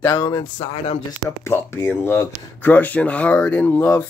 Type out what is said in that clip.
Down inside, I'm just a puppy in love, crushing hard in love.